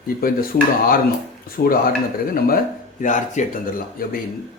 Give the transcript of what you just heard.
இப்போ இந்த சூடு ஆறணும். சூடு ஆறின பிறகு நம்ம இதை அரைச்சி எடுத்து வந்துடலாம். எப்படி?